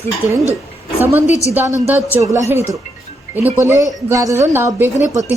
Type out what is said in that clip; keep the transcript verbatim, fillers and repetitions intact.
ಎಂದು ಸಂಬಂಧಿ ಚಿದಾನಂದ ಚೌಗ್ಲಾ ಹೇಳಿದರು. ಇನ್ನು ಕೊಲೆಗಾರರನ್ನ ಬೇಗನೆ ಪತ್ತೆ.